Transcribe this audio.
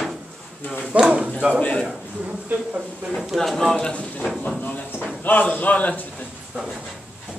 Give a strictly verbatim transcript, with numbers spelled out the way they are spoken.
No, no, no, no, no, no, no, no.